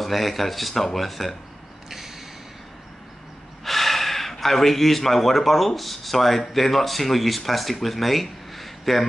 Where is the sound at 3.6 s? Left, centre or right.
Centre.